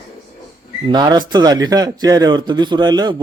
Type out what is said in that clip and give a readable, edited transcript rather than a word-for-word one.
नाराज तर झाली ना, चेहऱ्यावर तर दिसू राहिलं.